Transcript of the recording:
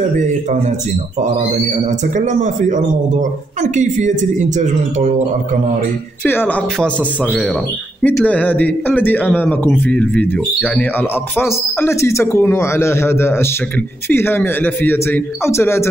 متابعي قناتنا. فأرادني أن أتكلم في الموضوع عن كيفية الإنتاج من طيور الكناري في الأقفاص الصغيرة مثل هذه الذي أمامكم في الفيديو، يعني الأقفاص التي تكون على هذا الشكل، فيها معلفيتين أو ثلاثة.